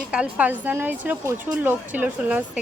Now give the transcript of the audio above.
কাল 1st জানুয়ারি ছিল, প্রচুর লোক ছিল শুনলাম।